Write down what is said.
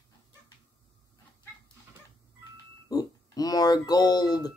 Ooh, more gold.